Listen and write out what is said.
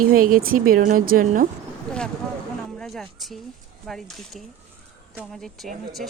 হয়ে গেছি বেরোনোর জন্য। তো দেখো এখন আমরা যাচ্ছি বাড়ির দিকে। তো আমাদের ট্রেন হচ্ছে।